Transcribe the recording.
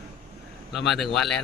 เรามาถึงวัดแล้ว